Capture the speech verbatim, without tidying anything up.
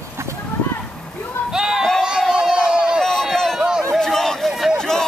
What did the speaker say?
No, no, John! John!